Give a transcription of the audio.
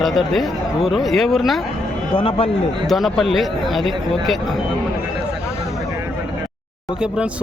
బ్రదర్ది ఊరు ఏ ఊరునా? దొనపల్లి. దొనపల్లి అది. Okay okay friends.